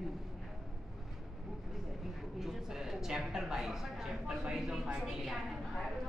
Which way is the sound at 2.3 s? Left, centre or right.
Centre.